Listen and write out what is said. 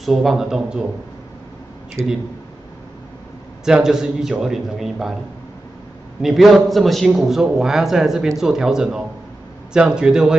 缩放的动作，确定，这样就是1920乘1080。你不要这么辛苦，说我还要再来这边做调整哦，这样绝对会。